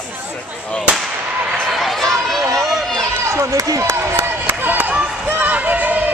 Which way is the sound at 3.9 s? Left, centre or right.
Right.